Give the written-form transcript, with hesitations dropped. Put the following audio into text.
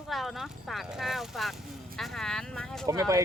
พวกเราเนาะฝากข้าวฝากอาหารมาให้พวกเรา ผมไม่ไป